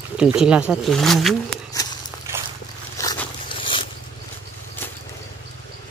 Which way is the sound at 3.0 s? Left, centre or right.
Centre.